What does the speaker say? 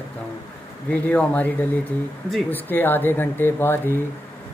Video हमारी डली थी जी। उसके आधे घंटे बाद ही।